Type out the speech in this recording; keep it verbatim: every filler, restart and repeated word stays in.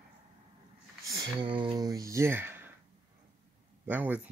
So yeah, that was.